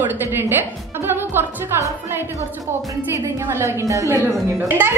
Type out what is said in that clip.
കൊടുത്തിട്ടുണ്ട്. അപ്പൊ നമുക്ക് കുറച്ച് കളർഫുൾ ആയിട്ട് കുറച്ച് പോപ്രിൻസ് ചെയ്ത് കഴിഞ്ഞാൽ നല്ല ഭംഗിയുണ്ടാവും. എന്തായാലും.